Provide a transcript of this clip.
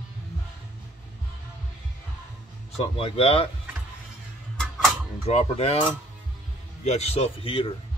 Something like that. And drop her down. You got yourself a heater.